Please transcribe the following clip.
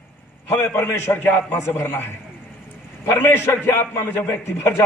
हमें परमेश्वर की आत्मा से भरना है। परमेश्वर की आत्मा में जब व्यक्ति भर जाता।